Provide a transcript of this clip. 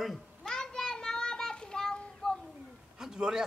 Na dɛn na woabɛtena wo bɔ mu no? Andrew ɔne.